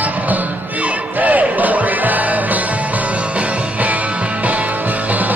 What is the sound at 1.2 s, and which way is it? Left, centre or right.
Basketball bounce, right.